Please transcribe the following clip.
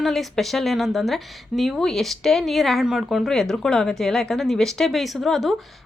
ಅಲ್ಲಿ ಸ್ಪೆಷಲ್ ಏನಂತಂದರೆ, ನೀವು ಎಷ್ಟೇ ನೀರು ಆ್ಯಡ್ ಮಾಡಿಕೊಂಡ್ರು ಹೆದ್ರುಕೊಳ್ಳೋ ಅಗತ್ಯ ಇಲ್ಲ. ಯಾಕಂದರೆ ನೀವು ಎಷ್ಟೇ ಬೇಯಿಸಿದ್ರು ಅದು.